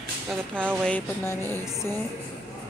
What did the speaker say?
Got a Powerade for 98 cents.